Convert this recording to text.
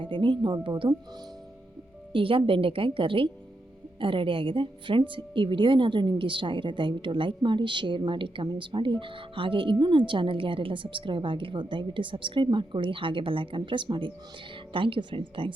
ಇದ್ದೀನಿ, ನೋಡ್ಬೋದು. ಈಗ ಬೆಂಡೆಕಾಯಿ ಕರ್ರಿ ರೆಡಿಯಾಗಿದೆ. ಫ್ರೆಂಡ್ಸ್, ಈ ವಿಡಿಯೋ ಏನಾದರೂ ನಿಮ್ಗೆ ಇಷ್ಟ ಆಗಿರೋ ದಯವಿಟ್ಟು ಲೈಕ್ ಮಾಡಿ, ಶೇರ್ ಮಾಡಿ, ಕಮೆಂಟ್ಸ್ ಮಾಡಿ. ಹಾಗೆ ಇನ್ನೂ ನನ್ನ ಚಾನಲ್ಗೆ ಯಾರೆಲ್ಲ ಸಬ್ಸ್ಕ್ರೈಬ್ ಆಗಿಲ್ವೋ ದಯವಿಟ್ಟು ಸಬ್ಸ್ಕ್ರೈಬ್ ಮಾಡ್ಕೊಳ್ಳಿ. ಹಾಗೆ bell icon press ಮಾಡಿ. Thank you friends, thanks.